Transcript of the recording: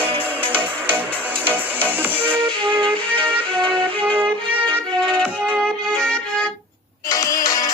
(no speech)